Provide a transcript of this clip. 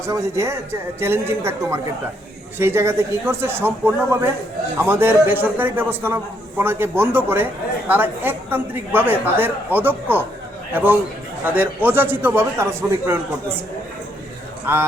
পাশাপাশি যে চ্যালেঞ্জিং থাকতো মার্কেটটা, সেই জায়গাতে কি করছে, সম্পূর্ণভাবে আমাদের বেসরকারি ব্যবস্থাপনাকে বন্ধ করে তারা একতান্ত্রিকভাবে তাদের অদক্ষ এবং তাদের অযাচিতভাবে তারা শ্রমিক প্রেরণ করতেছে। আর